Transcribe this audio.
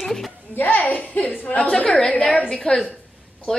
Yes. When I took her in there because Chloe.